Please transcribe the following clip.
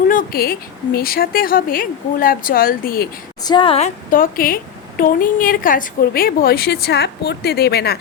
এগুলোকে মেশাতে হবে গোলাপ জল দিয়ে, যা ত্বকে টোনিংয়ের কাজ করবে, বয়সের ছাপ পড়তে দেবে না।